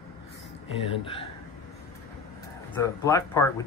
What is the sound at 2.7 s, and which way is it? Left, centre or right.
Speech, centre.